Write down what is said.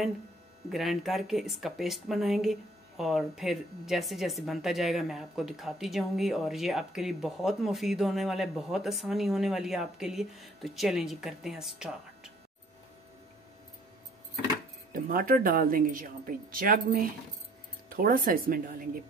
Grind करके इसका paste बनाएंगे और फिर जैसे जैसे बनता जाएगा मैं आपको दिखाती जाऊंगी। और ये आपके लिए बहुत मुफीद होने वाला है, बहुत आसानी होने वाली है आपके लिए। तो चलें जी करते हैं स्टार्ट। टमाटर डाल देंगे यहाँ पे जग में, थोड़ा सा इसमें डालेंगे।